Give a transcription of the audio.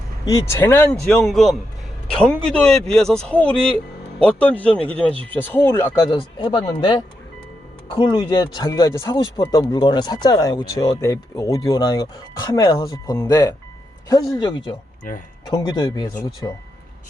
이 재난지원금 경기도에 비해서 서울이 어떤지 좀 얘기 좀 해주십시오. 서울을 아까 저 해봤는데 그걸로 이제 자기가 이제 사고 싶었던 물건을 샀잖아요. 그렇죠? 내 오디오나 이거 카메라 사고 싶었는데 현실적이죠. 예. 경기도에 비해서 그렇죠?